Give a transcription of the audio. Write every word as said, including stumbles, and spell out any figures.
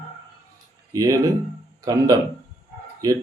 ஏழு கண்டம்.